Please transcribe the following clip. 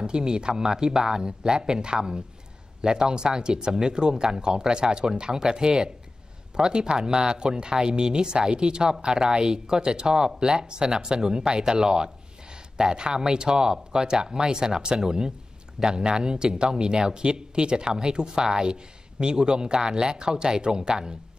ที่มีธรรมาภิบาลและเป็นธรรม และต้องสร้างจิตสำนึกร่วมกันของประชาชนทั้งประเทศ เพราะที่ผ่านมาคนไทยมีนิสัยที่ชอบอะไรก็จะชอบและสนับสนุนไปตลอด แต่ถ้าไม่ชอบก็จะไม่สนับสนุน ดังนั้นจึงต้องมีแนวคิดที่จะทำให้ทุกฝ่ายมีอุดมการณ์และเข้าใจตรงกัน